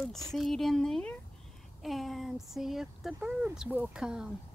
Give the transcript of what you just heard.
Seed in there and see if the birds will come.